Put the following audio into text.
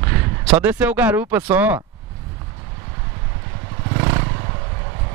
Só descer o garupa só.